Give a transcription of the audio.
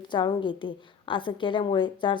चाळून घेते. असं केल्यामुळे जाड.